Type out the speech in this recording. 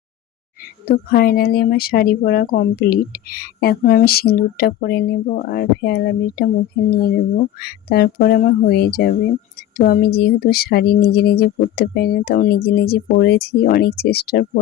তো ফাইনালি আমার শাড়ি পরা কমপ্লিট। এখন আমি সিঁদুরটা পরে নেব আর ফেয়ার লাভলিটা মুখে নিয়ে নেব, তারপরে আমার হয়ে যাবে। তো আমি যেহেতু শাড়ি নিজে নিজে পরতে পারি না, তাও নিজে নিজে পরেছি অনেক চেষ্টার পর।